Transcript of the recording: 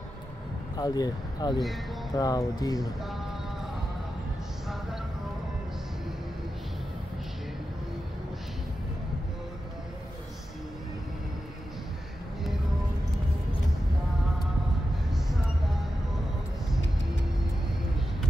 Ali je pravo divno.